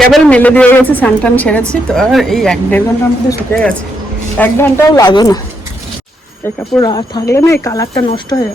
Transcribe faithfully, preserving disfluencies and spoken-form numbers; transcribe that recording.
কেবল মেলে দিয়ে গেছে, স্নান টান সেরেছি তো, আর এই এক দেড় ঘন্টার মধ্যে শুকিয়ে গেছে, এক ঘন্টাও লাগে না। এই কাপড় আর থাকলে না এই কালারটা নষ্ট হয়ে যাবে।